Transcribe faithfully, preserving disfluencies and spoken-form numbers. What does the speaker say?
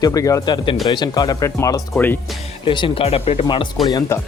ಪ್ರತಿಯೊಬ್ಬರಿಗೆ ಹೇಳ್ತಾ ಇರ್ತೀನಿ, ration card update ಮಾಡಿಸ್ಕೊಳ್ಳಿ, ration card update ಮಾಡಿಸ್ಕೊಳ್ಳಿ ಅಂತ.